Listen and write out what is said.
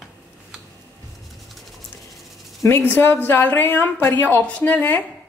Mixed herbs डाल रहे हैं हम, पर ये ऑप्शनल है।